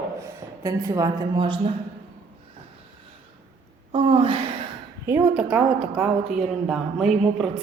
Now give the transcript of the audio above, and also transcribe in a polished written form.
Танцювати можна. Ой, і отака от ерунда. Ми йому про це.